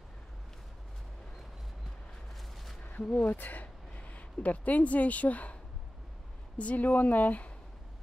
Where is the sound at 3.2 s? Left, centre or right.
Left.